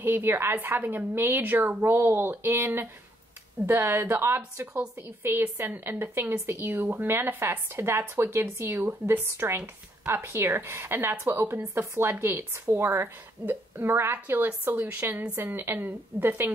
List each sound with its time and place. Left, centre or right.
0.0 s a woman's voice: right